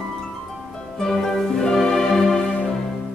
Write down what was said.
(no speech)